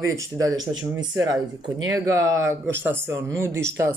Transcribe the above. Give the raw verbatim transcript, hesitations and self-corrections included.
Vidjet ćete dalje šta ćemo mi sve raditi kod njega, šta sve on nudi, šta.